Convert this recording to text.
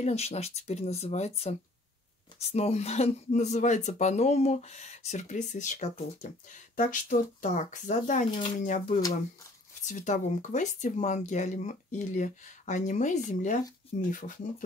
Челлендж наш теперь называется снова, называется по-новому «Сюрприз из шкатулки». Так что так, задание у меня было в цветовом квесте в манге или аниме «Земля мифов». Ну,